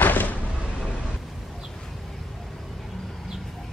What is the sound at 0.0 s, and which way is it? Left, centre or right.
Cupboard open or close, left.